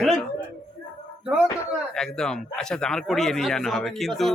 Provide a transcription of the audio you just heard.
একদম। আচ্ছা, দাঁড় করিয়ে নিয়ে যানো হবে কিন্তু।